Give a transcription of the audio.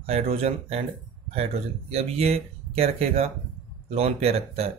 Hydrogen and hydrogen. अब ये क्या रखेगा, लोन पेयर रखता है।